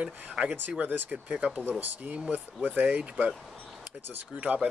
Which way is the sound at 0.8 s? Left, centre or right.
Right.